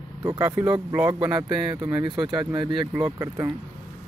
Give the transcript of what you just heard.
तो काफ़ी लोग ब्लॉग बनाते हैं, तो मैं भी सोचा आज मैं भी एक ब्लॉग करता हूँ।